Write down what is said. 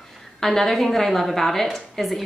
Another thing that I love about it is that you